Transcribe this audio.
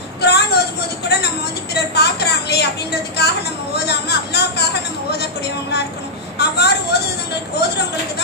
குர்ஆன் ஓதும் போது கூட நம்ம வந்து பிறர் பார்க்குறாங்களே அப்படின்றதுக்காக நம்ம ஓதாம அல்லாஹ்க்காக நம்ம ஓதக்கூடியவங்களா இருக்கணும். அவ்வாறு ஓதுறவங்களுக்கு தான்.